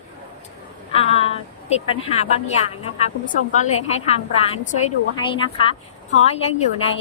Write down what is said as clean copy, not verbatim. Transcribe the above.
ติดปัญหาบางอย่างนะคะ คุณผู้ชมก็เลยให้ทางร้านช่วยดูให้นะคะ เพราะยังอยู่ใน